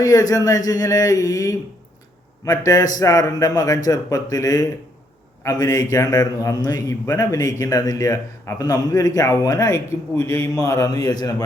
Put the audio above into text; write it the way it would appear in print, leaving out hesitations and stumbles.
വിചാരിച്ചതെന്ന് വെച്ച് കഴിഞ്ഞാൽ ഈ മറ്റേ സ്റ്റാറിന്റെ മകൻ ചെറുപ്പത്തിൽ അഭിനയിക്കാണ്ടായിരുന്നു. അന്ന് ഇവൻ അഭിനയിക്കണ്ടായിരുന്നില്ല. അപ്പം നമ്മൾ വിചാരിക്കും അവനായിരിക്കും പുലിയായി മാറാന്ന് വിചാരിച്ചത്.